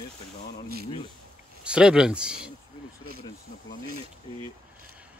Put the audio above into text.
Dana, oni su bili Srebrenici. Oni su bili u Srebrenici na planini i